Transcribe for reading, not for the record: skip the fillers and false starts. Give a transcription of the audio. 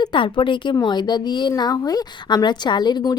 তারপর একে ময়দা দিয়ে না হয়ে আমরা চালের গুঁড়ি।